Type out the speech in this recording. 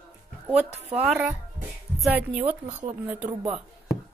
От фара, задний от выхлопная труба.